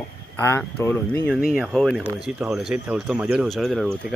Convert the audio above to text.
A todos los niños, niñas, jóvenes, jovencitos, adolescentes, adultos mayores, usuarios de la biblioteca.